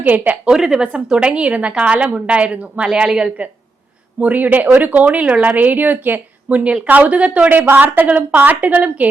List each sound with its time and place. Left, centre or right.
0.0 s a woman's voice: centre
0.5 s speech: centre
0.8 s a woman's voice: centre
3.1 s speech: centre
4.2 s a woman's voice: right